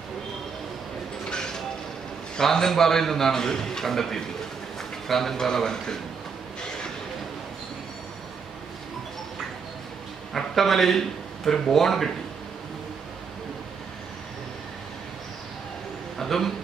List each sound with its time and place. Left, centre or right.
1.2 s a sound: centre
2.3 s a man's voice: centre
10.3 s speech: centre
16.2 s a man's voice: centre